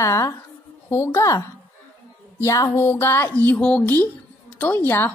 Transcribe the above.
होगा, या होगा, ई होगी, तो या।